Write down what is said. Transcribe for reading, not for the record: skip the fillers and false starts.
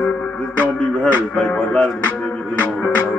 This don't be rehearsed. Like a lot of people, they be thinking.